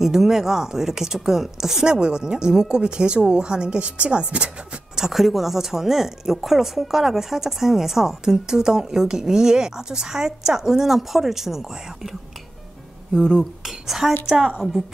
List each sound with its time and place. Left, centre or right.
0.0 s speech: centre
2.0 s a woman's voice: right
4.9 s speech: centre
13.1 s speech: centre
13.7 s speech: centre